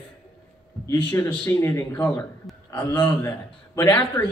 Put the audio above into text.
You should have seen it in color. I love that. But after